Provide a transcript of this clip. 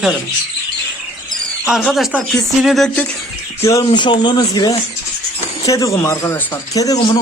Arkadaşlar pisliğini döktük. Görmüş olduğunuz gibi kedi kumu arkadaşlar. Kedi kumunu.